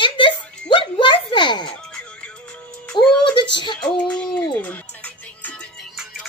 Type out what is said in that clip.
In this, what was that? Oh, the oh.